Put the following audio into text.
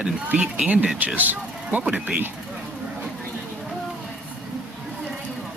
In feet and inches, what would it be?